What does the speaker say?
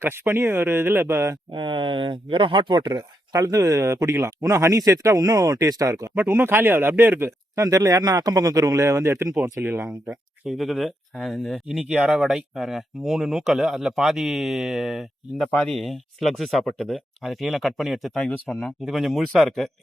Crush பண்ணி ஒரு இதில் வெறும் ஹாட் வாட்டர் கலந்து குடிக்கலாம். இன்னும் ஹனி சேர்த்துட்டா இன்னும் டேஸ்ட்டாக இருக்கும். பட் இன்னும் காலி ஆகல, அப்படியே இருக்கு. நான் தெரியல, யாருன்னா அக்கம் பக்கம் இருக்கிறவங்களே வந்து எடுத்துன்னு போகணும்னு சொல்லிடலாம். ஸோ இதுக்குது. And இன்னைக்கு அரை வடை பாருங்க, 3 நூக்கல், அதில் பாதி, இந்த பாதி ஸ்லக்ஸ் சாப்பிட்டது. அது க்ளீனாக கட் பண்ணி எடுத்து தான் யூஸ் பண்ணோம். இது கொஞ்சம் முழுசாக இருக்கு.